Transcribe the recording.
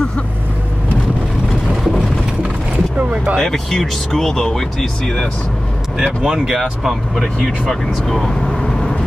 Oh my god. They have a huge school though. Wait till you see this. They have one gas pump, but a huge fucking school.